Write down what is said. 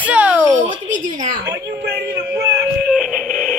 So, what do we do now? Are you ready to rock?